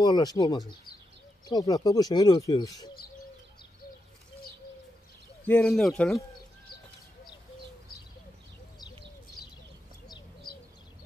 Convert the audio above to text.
Buharlaşma olmasın. Toprakla bu şekilde örtüyoruz. Diğerini de örtelim.